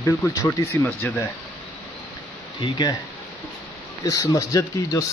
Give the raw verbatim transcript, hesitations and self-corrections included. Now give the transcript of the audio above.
बिल्कुल छोटी सी मस्जिद है, ठीक है। इस मस्जिद की जो।